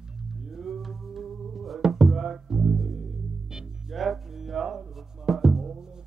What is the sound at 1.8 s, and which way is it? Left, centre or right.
Music, centre.